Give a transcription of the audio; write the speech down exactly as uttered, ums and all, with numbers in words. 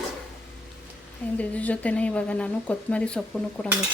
ಇದ್ರ ಜೊತೆನೇ ಇವಾಗ ನಾನು ಕೊತ್ತಂಬರಿ ಸೊಪ್ಪನ್ನು ಕೂಡ ಮಿಕ್ಸ್.